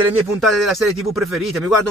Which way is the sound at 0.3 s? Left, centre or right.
Centre.